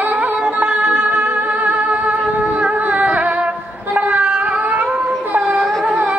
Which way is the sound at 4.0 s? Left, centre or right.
Right.